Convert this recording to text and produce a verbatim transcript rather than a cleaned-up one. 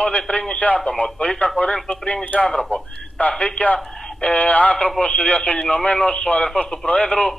τρίμη άτομο, το Ίκα Κορίνθου τρίμη άνθρωπο, τα Θήκια ε, άνθρωπος διασωληνωμένος, ο αδερφός του Προέδρου.